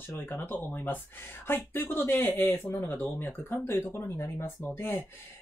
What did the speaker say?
白いかなと思います。はい。ということで、そんなのが動脈管というところになりますので、